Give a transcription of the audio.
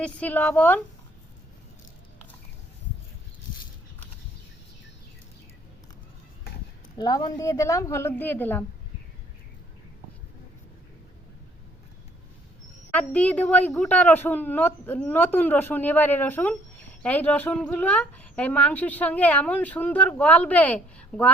দিচ্ছি লবণ, লবণ দিয়ে দিলাম, হলুদ দিয়ে দিলাম। আর দিয়ে দেবো এই গোটা রসুন, নতুন রসুন, এবারে রসুন। এই রসুনগুলো এই মাংসের সঙ্গে এমন সুন্দর গলবে।